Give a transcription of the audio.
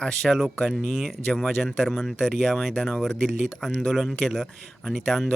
अशा लोकांनी जेव्हा जंतर मंतर या मैदानावर दिल्लीत आंदोलन केलं आणि त्या.